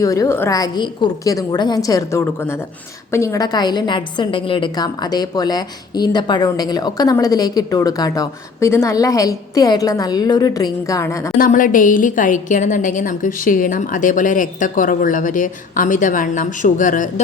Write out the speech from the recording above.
ഈ ഒരു റാഗി കുറുക്കിയതും കൂടെ ഞാൻ ചേർത്ത് കൊടുക്കുന്നത്. അപ്പോൾ നിങ്ങളുടെ കയ്യിൽ നട്ട്സ് ഉണ്ടെങ്കിൽ എടുക്കാം, അതേപോലെ ഈന്തപ്പഴം ഉണ്ടെങ്കിൽ ഒക്കെ നമ്മളിതിലേക്ക് ഇട്ട് കൊടുക്കാം കേട്ടോ. അപ്പോൾ ഇത് നല്ല ഹെൽത്തി ആയിട്ടുള്ള നല്ലൊരു ഡ്രിങ്കാണ്. നമ്മൾ ഡെയിലി കഴിക്കുകയാണെന്നുണ്ടെങ്കിൽ നമുക്ക് ക്ഷീണം, അതേപോലെ രക്തക്കുറവുള്ളവർ, അമിതവണ്ണം, ഷുഗർ.